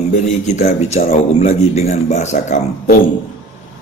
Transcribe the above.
Benny, kita bicara hukum lagi dengan bahasa kampung.